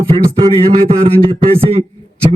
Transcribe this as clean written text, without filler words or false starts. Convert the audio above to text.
Friends తోని ఏమవుతారని చెప్పేసి.